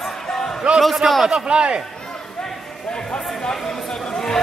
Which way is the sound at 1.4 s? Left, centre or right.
Right.